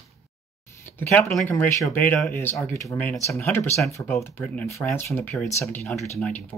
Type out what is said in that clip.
The capital income ratio beta is argued to remain at 700% for both Britain and France from the period 1700 to 1945.